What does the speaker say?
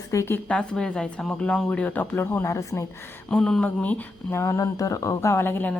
एक एक तास वेळ जायचा, मग लाँग व्हिडिओ तर अपलोड होणारच नाहीत. म्हणून मग मी नंतर गावाला गेल्यानंतर.